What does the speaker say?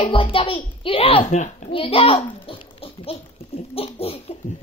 What dummy? You know! You know!